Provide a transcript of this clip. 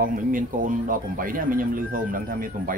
មិញមានកូនដល់8នាក់មិញខ្ញុំឮហូមមិនដឹងថាមាន8។